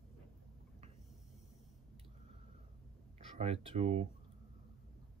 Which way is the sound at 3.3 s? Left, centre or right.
Centre.